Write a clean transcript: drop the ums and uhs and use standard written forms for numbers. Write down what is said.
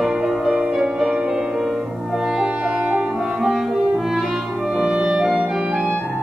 (no speech)